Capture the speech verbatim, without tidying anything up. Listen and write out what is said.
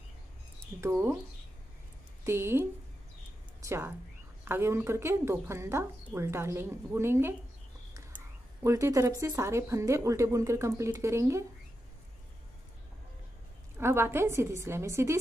दो, तीन, चार, आगे बुन करके दो फंदा उल्टा लें बुनेंगे। उल्टी तरफ से सारे फंदे उल्टे बुनकर कंप्लीट करेंगे। अब आते हैं सीधी सिलाई में। सीधी।